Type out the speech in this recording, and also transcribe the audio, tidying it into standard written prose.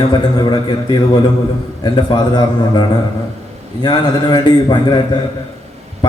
പറ്റുന്ന ഇവിടെയൊക്കെ എത്തിയത് പോലും എന്റെ ഫാദർ കാരണമുണ്ടാണ്. ഞാൻ അതിനുവേണ്ടി ഭയങ്കരമായിട്ട്.